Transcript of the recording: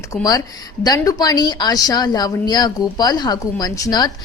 ಕುಮಾರ್, ದಂಡುಪಾಣಿ, ಆಶಾ, ಲಾವಣ್ಯ, ಗೋಪಾಲ್ ಹಾಗೂ ಮಂಜುನಾಥ್.